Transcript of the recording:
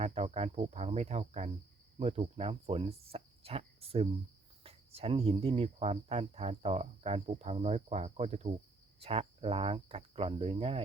ต่อการผุพังไม่เท่ากัน เมื่อถูกน้ำฝนชะซึม ชั้นหินที่มีความต้านทานต่อการผุพังน้อยกว่าก็จะถูกชะล้างกัดกร่อนโดยง่าย